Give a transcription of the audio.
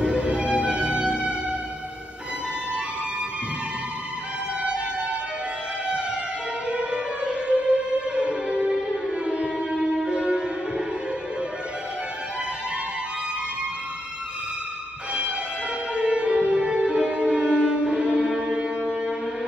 (no speech)